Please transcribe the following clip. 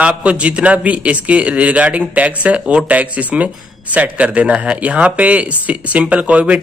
आपको जितना भी इसके रिगार्डिंग टैक्स है वो टैक्स इसमें सेट कर देना है। यहाँ पे सिंपल कोई भी।